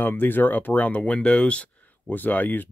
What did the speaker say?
These are up around the windows. I used